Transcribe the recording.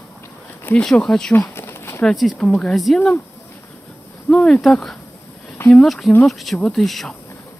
Еще хочу пройтись по магазинам. Ну и так, немножко-немножко чего-то еще.